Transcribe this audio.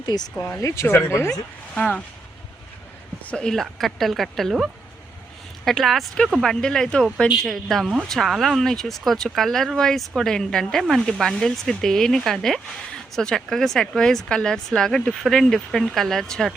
తీసుకోవాలి, చూడండి. సో ఇలా కట్టలు కట్టలు. అట్ లాస్ట్కి ఒక బండిల్ అయితే ఓపెన్ చేద్దాము. చాలా ఉన్నాయి, చూసుకోవచ్చు. కలర్ వైజ్ కూడా ఏంటంటే మనకి బండిల్స్కి దేనికి అదే. సో చక్కగా set wise colours లాగా different different colour chart.